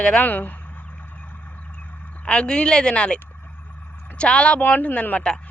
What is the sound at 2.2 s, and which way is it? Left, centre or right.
Speech, left.